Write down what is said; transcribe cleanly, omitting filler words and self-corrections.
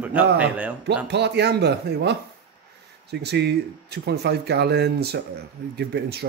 But not pale ale. Block Party Amber, there you are. So you can see 2.5 gallons, give a bit of instructions.